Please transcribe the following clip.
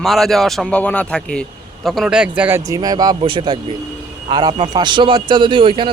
মারা যাওয়ার সম্ভাবনা থাকে, তখন ওটা এক জায়গায় জিমায় বা বসে থাকবে। আর আপনার 500 বাচ্চা যদি ওইখানে।